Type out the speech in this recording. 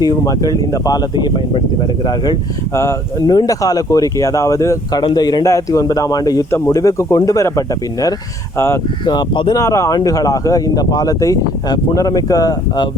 தீவு மக்கள் இந்த பாலத்தையே பயன்படுத்தி வருகிறார்கள். நீண்ட கால கோரிக்கை, அதாவது கடந்த 2009ஆம் ஆண்டு யுத்தம் முடிவுக்கு கொண்டு வரப்பட்ட பின்னர் 16 ஆண்டுகளாக இந்த பாலத்தை புனரமைக்க